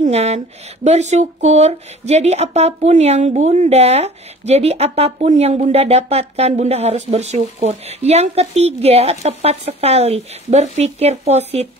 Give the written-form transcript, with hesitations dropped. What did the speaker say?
Ringan, bersyukur. Jadi apapun yang Bunda dapatkan, Bunda harus bersyukur. Yang ketiga, tepat sekali, berpikir positif.